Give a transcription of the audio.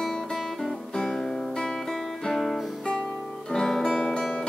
(no speech)